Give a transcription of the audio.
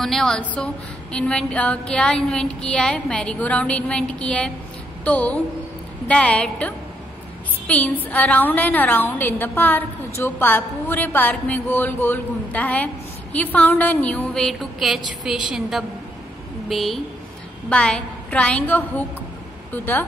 उन्होंने also invent क्या invent किया है? Merry go round invent किया है। तो that spins around and around in the park, जो पूरे पार्क में गोल गोल घूमता है। He found a new way to catch fish in the bay by tying a hook to the